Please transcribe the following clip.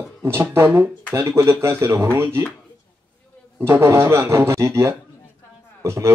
Nkiddamu. Kyandikoze kansela bulungi. Njagala Ekibanga Sidia osomero.